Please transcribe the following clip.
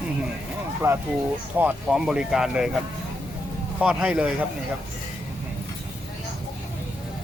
ปลาทูทอดพร้อมบริการเลยครับ ทอดให้เลยครับนี่ครับ